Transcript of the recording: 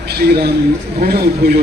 ಶ್ರೀರಾಮಂ ಭೂಯೋ ಭೂಯೋ.